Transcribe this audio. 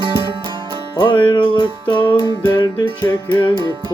Ayrılıktan derdi çeken.